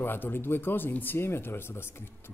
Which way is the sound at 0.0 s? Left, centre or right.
Left.